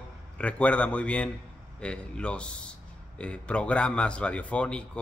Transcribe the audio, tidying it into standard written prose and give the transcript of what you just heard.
Recuerda muy bien los programas radiofónicos.